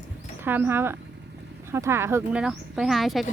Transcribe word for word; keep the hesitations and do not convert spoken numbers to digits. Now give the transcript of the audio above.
ถามหาว่า เฮาถ่าหึงเลยเนาะไปหาใช้